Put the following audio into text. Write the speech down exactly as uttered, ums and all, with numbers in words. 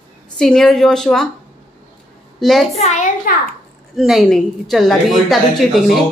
Senior Joshua, let's trial था. नहीं नहीं, चल, अभी इतना भी चीटिंग नहीं.